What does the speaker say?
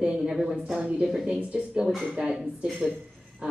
And everyone's telling you different things, just go with your gut and stick with